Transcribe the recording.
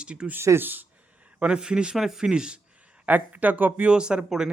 শেষ, মানে ফিনিশ, মানে ফিনিশ, একটা কপিও স্যার পড়ে।